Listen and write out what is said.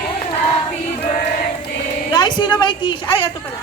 Guys, sino may t-shirt? Ay, ito pala.